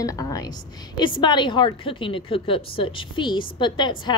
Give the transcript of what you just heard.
Iced. It's mighty hard cooking to cook up such feasts, but that's how